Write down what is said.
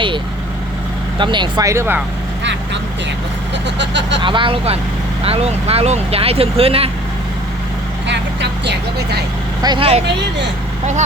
ตำแหน่งไฟหรือเปล่า ธาตุตำแตก วางลงก่อน วางลง วางลง อย่าให้ถึงพื้นนะ ขาดมันตำแตกก็ไม่ใช่ ไฟท้าย ไม่เนี่ย ไฟท้าย